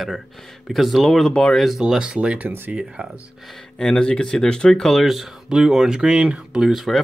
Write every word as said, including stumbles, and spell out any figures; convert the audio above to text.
Because the lower the bar is, the less latency it has. And as you can see, there's three colors: blue, orange, green. Blue is for